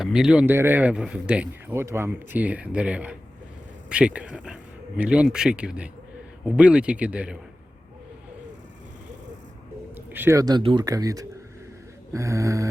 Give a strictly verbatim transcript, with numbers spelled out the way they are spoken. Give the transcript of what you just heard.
Мільйон дерев в день. От вам ці дерева. Пшик. Мільйон пшиків в день. Убили тільки дерево. Ще одна дурка від е,